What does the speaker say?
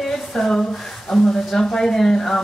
So I'm gonna jump right in.